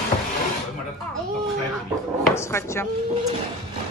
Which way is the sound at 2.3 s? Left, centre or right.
Centre.